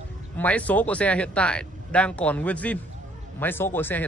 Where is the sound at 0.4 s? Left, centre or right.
Centre.